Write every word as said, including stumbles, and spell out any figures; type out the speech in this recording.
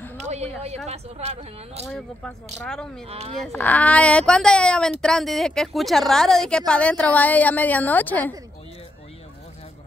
Oye, oye, pasos raros en la noche. Oye, pasos raros, mira. Ay, cuando ella ya va entrando y dije que escucha raro, dije que para adentro va ella a medianoche. Oye, oye, vos es algo.